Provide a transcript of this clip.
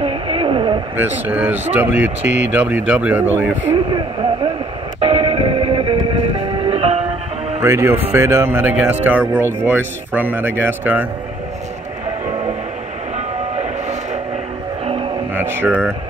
This is WTWW, I believe. Radio Feda, Madagascar World Voice from Madagascar. Not sure.